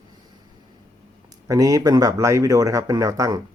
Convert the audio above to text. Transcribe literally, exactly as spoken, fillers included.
อันนี้เป็นแบบ live video นะครับ เป็นแนวตั้ง